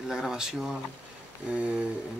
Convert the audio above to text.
La grabación, en